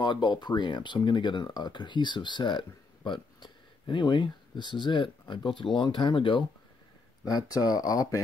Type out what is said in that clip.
Oddball preamps. I'm going to get a cohesive set. But anyway, this is it. I built it a long time ago. That op